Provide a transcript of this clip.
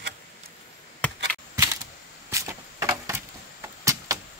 (no speech)